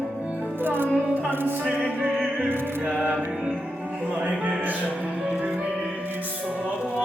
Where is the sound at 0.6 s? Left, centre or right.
Right.